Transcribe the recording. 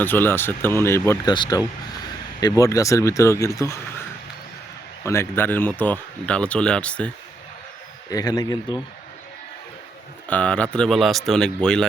চলে আসে, তেমন এই বট গাছটাও, এই বট গাছের ভিতরেও কিন্তু অনেক দাঁড়ির মতো ডাল চলে আসছে। এখানে কিন্তু রাত্রেবেলা আসতে অনেক ভয় লাগে।